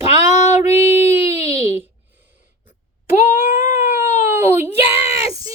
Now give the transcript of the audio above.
Party! Ball! Yes!